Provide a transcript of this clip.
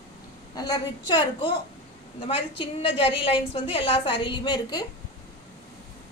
நல்லா ரிச்சாக இருக்கும். இந்த மாதிரி சின்ன ஜரி லைன்ஸ் வந்து எல்லா சாரிலையுமே இருக்குது.